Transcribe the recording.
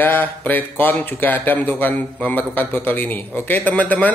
Precon juga ada memerlukan botol ini. Oke teman-teman.